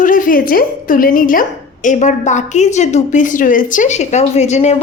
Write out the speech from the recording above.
করে ভেজে তুলে নিলাম। এবার বাকি যে 2 পিস রয়েছে সেটাও ভেজে নেব।